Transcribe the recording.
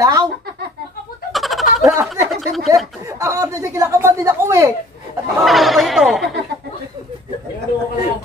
Daw! Ako, ate, kinakabahan din ako eh. At baka ito.